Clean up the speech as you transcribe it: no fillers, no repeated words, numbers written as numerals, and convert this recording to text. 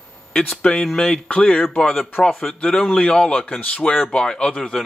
It's been made clear by the Prophet that only Allah can swear by other than